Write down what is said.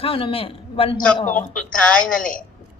เข้านะแม่ วันหวยออก ก็โค้งสุดท้ายนั่นแหละ